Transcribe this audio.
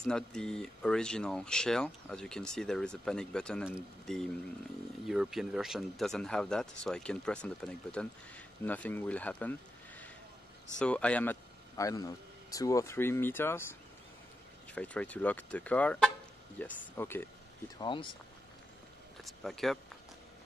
Not the original shell. As you can see, there is a panic button and the European version doesn't have that, so I can press on the panic button, nothing will happen. So I am at, I don't know, 2 or 3 meters. If I try to lock the car, yes, okay, it horns. Let's back up.